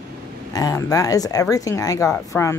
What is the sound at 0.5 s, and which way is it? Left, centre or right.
Speech, centre.